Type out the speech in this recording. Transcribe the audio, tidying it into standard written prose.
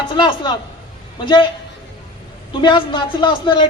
नाचला असलात, म्हणजे तुम्ही आज नाचला असणार.